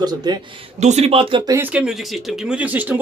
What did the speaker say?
कर सकते हैं। दूसरी बात करते हैं इसके म्यूजिक सिस्टम की। Music system.